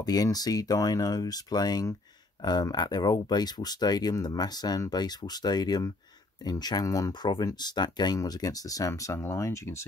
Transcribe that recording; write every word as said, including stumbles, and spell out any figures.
The N C Dinos playing um, at their old baseball stadium, the Masan Baseball Stadium in Changwon Province. That game was against the Samsung Lions. You can see.